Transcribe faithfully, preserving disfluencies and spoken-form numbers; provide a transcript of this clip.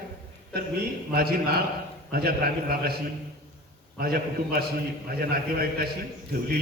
तर मी माझी नाळ माझ्या ग्रामीण भागाशी, माझ्या कुटुंबाशी, माझ्या नातेवाईकाशी ठेवलेली.